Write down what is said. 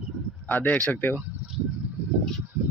आप देख सकते हो।